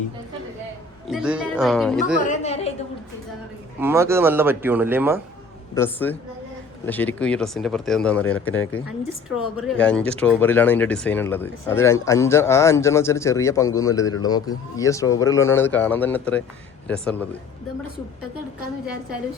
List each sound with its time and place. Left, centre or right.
1.0 s speech: centre
2.2 s a woman's voice: centre
3.8 s a man's voice: centre
5.7 s speech: centre
9.6 s speech: centre